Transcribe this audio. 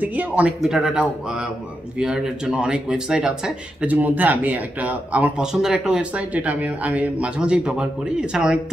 গিয়ে অনেক মেটাডাটা ভিউয়ারের জন্য অনেক ওয়েবসাইট আছে, এর মধ্যে আমি একটা আমার পছন্দের একটা ওয়েবসাইট যেটা আমি মাঝে মাঝেই ব্যবহার করি। এছাড়া অনেক।